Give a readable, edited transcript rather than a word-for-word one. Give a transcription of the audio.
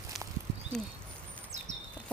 นี่